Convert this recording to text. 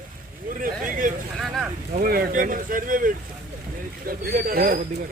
ఊరిని సర్వే.